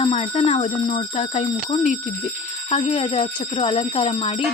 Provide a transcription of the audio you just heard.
ಮಾಡ್ತಾ ನಾವು ಅದನ್ನು ನೋಡ್ತಾ ಕೈ ಮುಕ್ಕೊಂಡು ಇರ್ತಿದ್ವಿ. ಹಾಗೆ ಅದು ಅರ್ಚಕರು ಅಲಂಕಾರ ಮಾಡಿ.